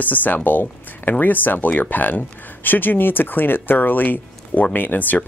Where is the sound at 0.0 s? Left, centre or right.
Left.